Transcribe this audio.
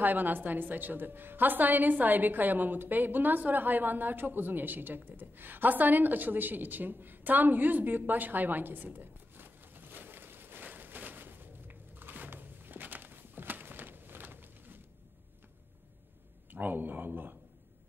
Hayvan hastanesi açıldı. Hastanenin sahibi Kaya Mamut Bey, bundan sonra hayvanlar çok uzun yaşayacak dedi. Hastanenin açılışı için tam 100 büyükbaş hayvan kesildi. Allah Allah.